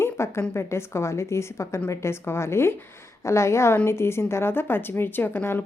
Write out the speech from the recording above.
పక్కన పెట్టేసుకోవాలి, తీసి పక్కన పెట్టేసుకోవాలి. అలాగే అవన్నీ తీసిన తర్వాత పచ్చిమిర్చి ఒక 4.